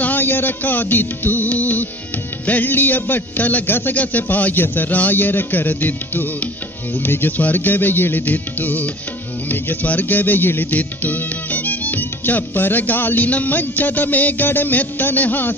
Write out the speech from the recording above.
ರಾಯರ ಕಾದಿತ್ತು. ಬೆಳ್ಳಿಯ ಬಟ್ಟಲ ಗಸಗಸೆ ಪಾಯಸ ರಾಯರ ಕರೆದಿತ್ತು. ಭೂಮಿಗೆ ಸ್ವರ್ಗವೇ ಇಳಿದಿತ್ತು, ಭೂಮಿಗೆ ಸ್ವರ್ಗವೇ ಇಳಿದಿತ್ತು. ಚಪ್ಪರ ಗಾಲಿನ ಮಂಚದ ಮೇಗಡೆ ಮೆತ್ತನೆ ಹಾಸ.